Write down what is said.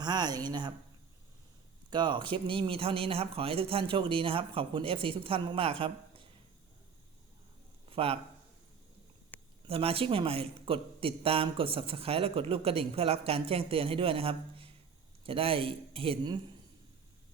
5 อย่างนี้นะครับ ก็คลิปนี้มีเท่านี้นะครับ ขอให้ทุกท่านโชคดีนะครับ ขอบคุณ FC ทุกท่านมาก ๆ ครับ ฝากสมาชิกใหม่ๆ กดติดตามกด Subscribe และกดรูปกระดิ่งเพื่อรับการแจ้งเตือนให้ด้วยนะครับ จะได้เห็น